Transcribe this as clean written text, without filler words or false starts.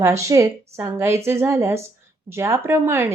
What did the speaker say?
भाषेत सांगायचे झाल्यास, ज्याप्रमाणे.